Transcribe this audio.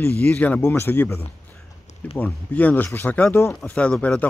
Υγιείς για να μπούμε στο γήπεδο. Λοιπόν, πηγαίνοντας προς τα κάτω, αυτά εδώ πέρα τα